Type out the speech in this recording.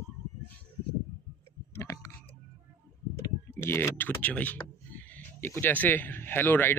ये कुछ भाई, ये कुछ ऐसे हेलो राइडर।